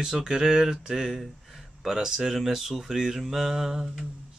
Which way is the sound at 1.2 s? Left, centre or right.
Centre.